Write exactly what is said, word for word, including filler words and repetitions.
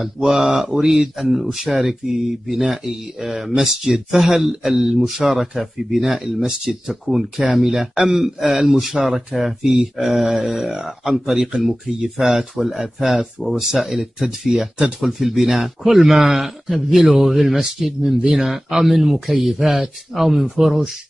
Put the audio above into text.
وأريد أن أشارك في بناء مسجد، فهل المشاركة في بناء المسجد تكون كاملة أم المشاركة فيه عن طريق المكيفات والأثاث ووسائل التدفئة تدخل في البناء؟ كل ما تبذله في المسجد من بناء أو من مكيفات أو من فرش.